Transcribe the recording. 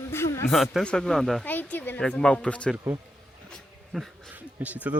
No, a ten co ogląda. Na YouTube nas Jak małpy w cyrku. Myśli, co to